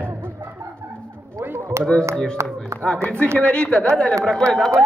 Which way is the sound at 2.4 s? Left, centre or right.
Right.